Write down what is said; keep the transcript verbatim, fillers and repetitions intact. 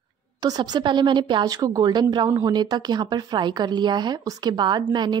तो सबसे पहले मैंने प्याज को गोल्डन ब्राउन होने तक यहाँ पर फ्राई कर लिया है। उसके बाद मैंने